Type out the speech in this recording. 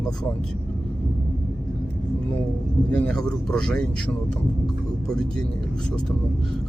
На фронте. Ну, я не говорю про женщину, там, поведение и все остальное.